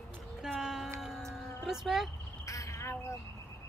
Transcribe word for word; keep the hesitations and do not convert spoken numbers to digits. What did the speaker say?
Terus, Fe?